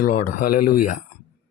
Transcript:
Lord, hallelujah.